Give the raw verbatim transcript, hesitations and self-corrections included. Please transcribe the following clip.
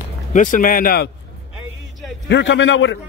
Listen, man, uh, you're coming up with.